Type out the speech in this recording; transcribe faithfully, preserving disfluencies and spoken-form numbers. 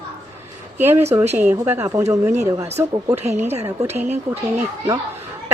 ကဲရဆိုလို့ရှိရင်ဟိုဘက်ကဘုံချုံမျိုးညစ်တွေကဇွတ်ကိုကိုထိန်လင်းကြတာကိုထိန်လင်းကိုထိန်လင်းနော်။